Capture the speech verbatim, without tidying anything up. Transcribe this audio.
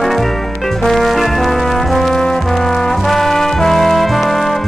(no speech)